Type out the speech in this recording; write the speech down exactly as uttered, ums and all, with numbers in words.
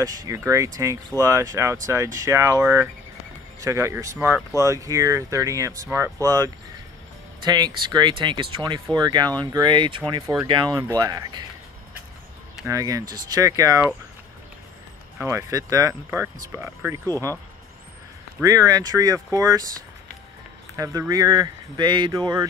Your gray tank flush, outside shower. Check out your smart plug here, thirty amp smart plug. Tanks, gray tank is twenty-four gallon gray, twenty-four gallon black. Now again, just check out how I fit that in the parking spot. Pretty cool, huh? Rear entry, of course. Have the rear bay door.